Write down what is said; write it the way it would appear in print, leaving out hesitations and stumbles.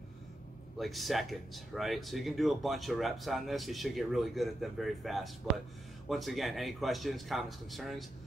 like seconds, right? So you can do a bunch of reps on this. You should get really good at them very fast. But once again, any questions, comments, concerns,